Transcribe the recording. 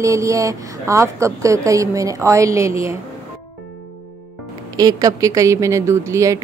ले लिया है। हाफ कप के करीब मैंने ऑयल ले लिया है। 1 कप के करीब मैंने दूध लिया है।